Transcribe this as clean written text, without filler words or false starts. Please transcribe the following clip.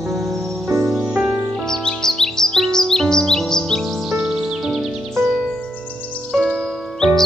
(no speech)